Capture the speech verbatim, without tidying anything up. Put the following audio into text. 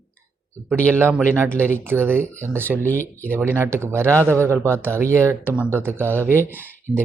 இப்படியெல்லாம் வெளிநாட்டில் இருக்கிறது என்று சொல்லி இதை வெளிநாட்டுக்கு வராதவர்கள் பார்த்து அறியட்டுமன்றதுக்காகவே இந்த.